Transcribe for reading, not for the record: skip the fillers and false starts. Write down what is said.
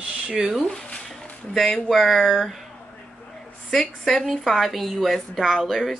Shoe. They were $6.75 in US dollars.